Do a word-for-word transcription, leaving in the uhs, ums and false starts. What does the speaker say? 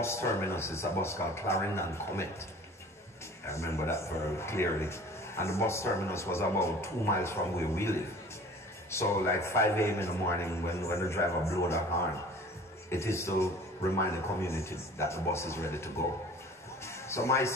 Bus terminus is a bus called Clarendon Comet. I remember that very clearly. And the bus terminus was about two miles from where we live. So like five A M in the morning when, when the driver blew the horn, it is to remind the community that the bus is ready to go. So my